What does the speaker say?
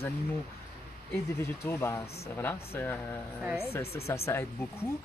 Animaux et des végétaux, bah, ça, voilà, ça aide beaucoup.